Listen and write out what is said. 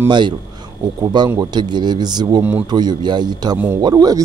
Mile okuba ng'otegeera ebizibu omuntu oyo by'ayitamu. Waliwo.